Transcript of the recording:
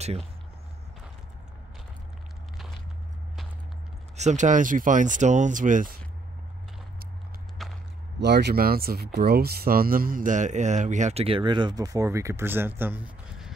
To. Sometimes we find stones with large amounts of growth on them that we have to get rid of before we could present them.